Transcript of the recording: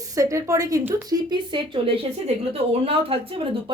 সেটের পরে কিন্তু 3 পিস সেট চলে এসেছে, যেগুলোতে ওড়নাও থাকছে, মানে।